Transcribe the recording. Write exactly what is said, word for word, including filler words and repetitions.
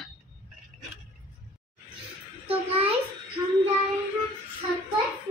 तो गाइस हम जा रहे हैं घर पर।